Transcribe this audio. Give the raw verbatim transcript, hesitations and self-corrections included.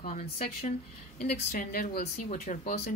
Comment section. In the extended, we'll see what your person